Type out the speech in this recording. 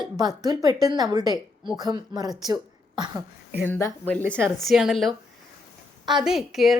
ബത്തൂൽ പെട്ടെന്ന് അവളുടെ മുഖം മറച്ചു. എന്താ വലിയ ചർച്ചയാണല്ലോ. അതെ, കേരള.